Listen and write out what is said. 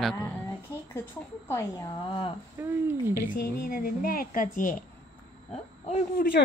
케이크 초보 거예요. 우리 제인이는 맨날 할 거지? 어? 어이구, 우리 잘.